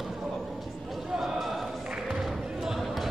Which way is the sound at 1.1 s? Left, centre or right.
Centre.